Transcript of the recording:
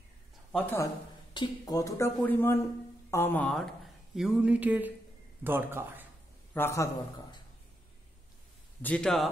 অর্থাৎ ঠিক কতটা পরিমাণ আমার ইউনিটের দরকার, রাখা দরকার, যেটা।